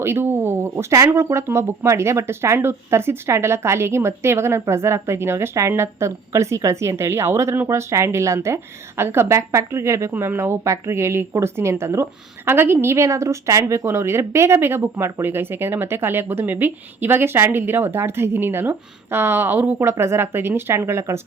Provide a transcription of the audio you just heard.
ಇದು ಸ್ಟ್ಯಾಂಡ್ಗಳು ಕೂಡ ತುಂಬ ಬುಕ್ ಮಾಡಿದೆ. ಬಟ್ ಸ್ಟ್ಯಾಂಡು ತರಿಸಿದ ಸ್ಟ್ಯಾಂಡೆಲ್ಲ ಖಾಲಿಯಾಗಿ ಮತ್ತೆ ಇವಾಗ ನಾನು ಪ್ರೆಸರ್ ಆಗ್ತಾ ಇದ್ದೀನಿ ಅವ್ರಿಗೆ, ಸ್ಟ್ಯಾಂಡ್ನ ಕಳಿಸಿ ಕಳಿಸಿ ಅಂತ ಹೇಳಿ. ಅವ್ರ ಹತ್ರನೂ ಕೂಡ ಸ್ಟ್ಯಾಂಡ್ ಇಲ್ಲ ಅಂತೆ. ಆಗ ಬ್ಯಾಕ್ ಫ್ಯಾಕ್ಟ್ರಿಗೆ ಹೇಳಬೇಕು ಮ್ಯಾಮ್, ನಾವು ಫ್ಯಾಕ್ಟ್ರಿಗೆ ಹೇಳಿ ಕೊಡಿಸ್ತೀನಿ ಅಂತಂದರು. ಹಾಗಾಗಿ ನೀವೇನಾದರೂ ಸ್ಟ್ಯಾಂಡ್ ಬೇಕು ಅನ್ನೋರು ಇದ್ದರೆ ಬೇಗ ಬೇಗ ಬುಕ್ ಮಾಡ್ಕೊಳ್ಳಿ ಗೈಸ್. ಯಾಕೆಂದರೆ ಮತ್ತೆ ಖಾಲಿ ಆಗ್ಬೋದು ಮೇ ಬಿ. ಇವಾಗೆ ಸ್ಟ್ಯಾಂಡ್ ಇಲ್ದಿರ ಒದ್ದಾಡ್ತಾ ಇದ್ದೀನಿ ನಾನು. ಅವ್ರಿಗೂ ಕೂಡ ಪ್ರೆಸರ್ ಆಗ್ತಾ ಇದ್ದೀನಿ, ಸ್ಟ್ಯಾಂಡ್ಗಳನ್ನ.